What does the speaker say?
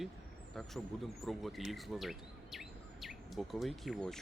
Так що будемо пробувати їх зловити. Боковий ківочок.